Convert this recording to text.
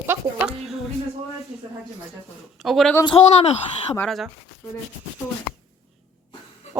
깎? 우리는 서운할 짓을 하지 말자 서로. 어, 그래. 그럼 서운하면 말하자. 그래, 서운해.